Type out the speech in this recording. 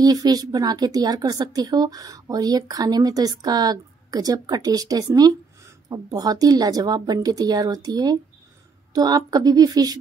ये फ़िश बना के तैयार कर सकते हो और ये खाने में तो इसका गजब का टेस्ट है इसमें और बहुत ही लाजवाब बन के तैयार होती है। तो आप कभी भी फ़िश।